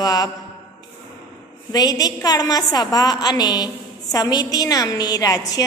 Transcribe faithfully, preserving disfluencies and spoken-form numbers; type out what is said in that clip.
જવાબ, વૈદિક કાળમાં સભા અને સમિતિ નામની રાજ્ય.